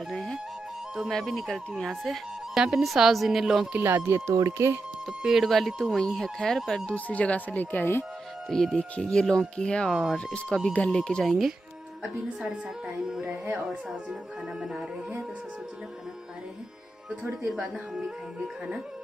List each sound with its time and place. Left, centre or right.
0.1 s music: centre
1.1 s speech: centre
3.7 s speech: right
5.0 s speech: centre
6.9 s speech: left
8.5 s speech: centre
11.2 s a woman's voice: centre
13.6 s a woman's voice: centre
17.1 s speech: right